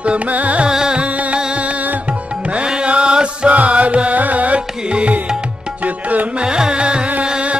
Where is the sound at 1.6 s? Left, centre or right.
Right.